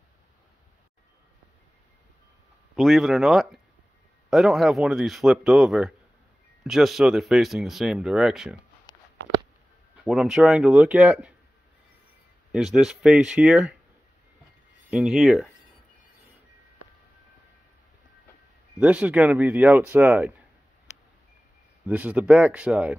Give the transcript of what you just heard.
Believe it or not, I don't have one of these flipped over just so they're facing the same direction. What I'm trying to look at is this face here and here. This is going to be the outside. This is the back side.